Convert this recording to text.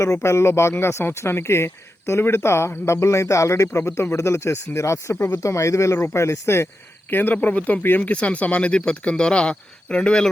రూపాయలలో భాగంగా సంవత్సరానికి తొలి విడత డబ్బులను అయితే ఆల్రెడీ ప్రభుత్వం విడుదల చేసింది. రాష్ట్ర ప్రభుత్వం 5,000 రూపాయలు ఇస్తే కేంద్ర ప్రభుత్వం PM Kisan Samman Nidhi పథకం ద్వారా 2,000.